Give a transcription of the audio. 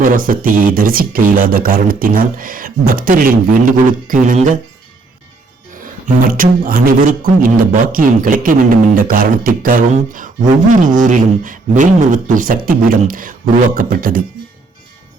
பராசக்தியை தரிசிக்க இயலாத காரணத்தினால் பக்தர்களின் வேண்டுகோளுக்கு இணங்க மற்றும் அனைவருக்கும் இந்த பாக்கியம் கிடைக்க வேண்டும் என்ற காரணத்திற்காகவும் ஒவ்வொரு ஊரிலும் மேல்மருவத்தூர் சக்தி பீடம் உருவாக்கப்பட்டது.